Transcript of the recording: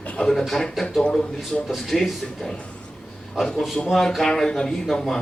ಅದನ್ನು ಕರೆಕ್ಟಾಗಿ ತೊಗೊಂಡೋಗಿ ನಿಲ್ಲಿಸುವಂಥ ಸ್ಟೇಜ್ ಸಿಗ್ತಾ ಇಲ್ಲ. ಅದಕ್ಕೊಂದು ಸುಮಾರು ಕಾರಣ ಇದೆ. ನಾನು ಈಗ ನಮ್ಮ.